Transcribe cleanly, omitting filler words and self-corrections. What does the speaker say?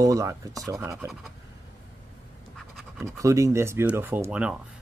Whole lot could still happen, including this beautiful one-off.